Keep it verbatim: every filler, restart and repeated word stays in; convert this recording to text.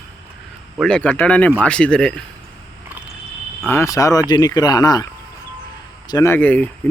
ಒಳ್ಳೆ ಕಟ್ಟಡನೇ ಮಾಡಿಸಿದ್ದಾರೆ. ಸಾರ್ವಜನಿಕರ ಹಣ ಚೆನ್ನಾಗಿ.